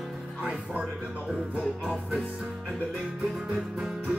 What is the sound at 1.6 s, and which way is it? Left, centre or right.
Music, centre.